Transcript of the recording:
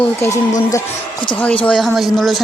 계신 분들 구독하기, 좋아요 한 번씩 눌러주세요.